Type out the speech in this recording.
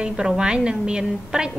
ងប្រវែងនិងមានប្រាជ្